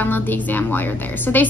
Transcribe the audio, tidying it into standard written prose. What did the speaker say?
Download the exam while you're there. So they